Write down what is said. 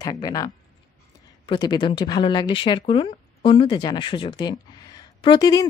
থাকবে না। প্রতিবেদনটি ভালো লাগলে শেয়ার করুন, অন্যদের জানার সুযোগ দিন। প্রতিদিন।